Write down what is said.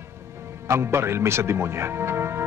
Ang baril may sa demonyo yan.